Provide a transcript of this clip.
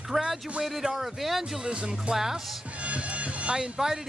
Graduated our evangelism class. I invited